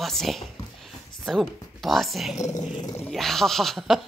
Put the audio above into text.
Bossy. So bossy. Yeah.